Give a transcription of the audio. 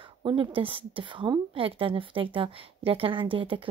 ونبدا نسدفهم هكذا، نرفد هكذا. الا كان عندي هذاك.